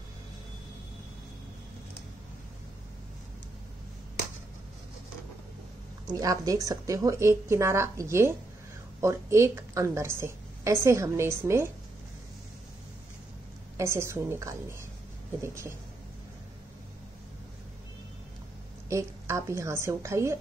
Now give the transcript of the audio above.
ये आप देख सकते हो, एक किनारा ये और एक अंदर से, ऐसे हमने इसमें ऐसे सुई निकालनी है। ये देखिए, एक आप यहां से उठाइए।